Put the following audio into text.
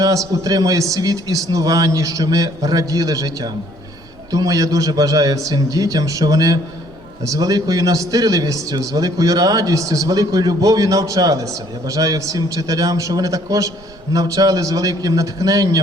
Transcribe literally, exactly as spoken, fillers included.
Час утримує світ існування, що ми раділи життям. Тому я дуже бажаю всім дітям, що вони з великою настирливістю, з великою радістю, з великою любов'ю навчалися. Я бажаю всім вчителям, що вони також навчали з великим натхненням.